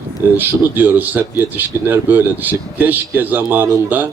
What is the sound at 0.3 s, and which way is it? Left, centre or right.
Speech, right.